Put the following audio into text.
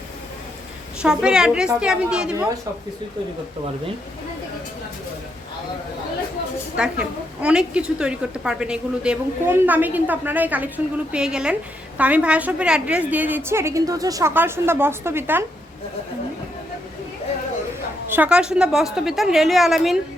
শপের অ্যাড্রেসটি আমি দিয়ে দিব। সব কিছুই তৈরি করতে পারবেন। দেখেন, অনেক কিছু তৈরি করতে পারবেন এগুলো দিয়ে এবং কম দামে কিন্তু আপনারা এই কালেকশনগুলো পেয়ে গেলেন। তো আমি ভাইয়া শপের অ্যাড্রেস দিয়ে দিচ্ছি। এটা কিন্তু হচ্ছে সকাল সন্ধ্যা বস্ত্রবিতান, সকাল সন্ধ্যা বস্ত্রবিতান, রেলওয়ে আলামিন।